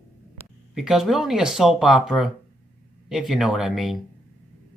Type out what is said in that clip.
Because we don't need a soap opera, if you know what I mean.